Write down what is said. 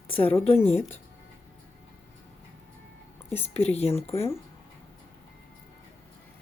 Це родоніт із пір'їнкою.